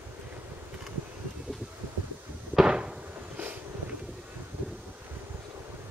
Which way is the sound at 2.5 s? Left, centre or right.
Centre.